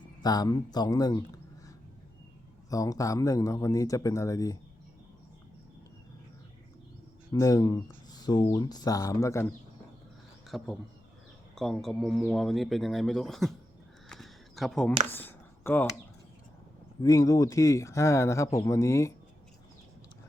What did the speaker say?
321 231เนาะวันนี้จะเป็นอะไรดี 103แล้วกัน ครับผม กล้องก็มัวมัวๆวันนี้เป็นยังไงไม่รู้ ครับผม ก็ วิ่งรูดที่ 5 นะครับผมวันนี้